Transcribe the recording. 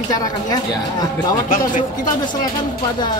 Bicarakan ya, bahwa kita sudah serahkan kepada